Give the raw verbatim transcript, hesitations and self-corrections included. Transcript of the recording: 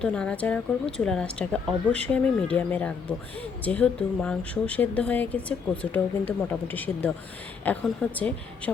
তো নাড়াচাড়া করবো। চুলার আঁচটাকে অবশ্যই আমি মিডিয়ামে রাখবো, যেহেতু মাংসও সেদ্ধ হয়ে গেছে, কচুটাও কিন্তু মোটামুটি সেদ্ধ। এখন হচ্ছে সব।